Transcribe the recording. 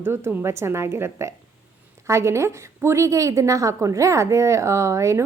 ತುಂಬ ಚೆನ್ನಾಗಿರುತ್ತೆ. ಹಾಗೆಯೇ ಪೂರಿಗೆ ಇದನ್ನು ಹಾಕ್ಕೊಂಡ್ರೆ ಅದೇ ಏನು.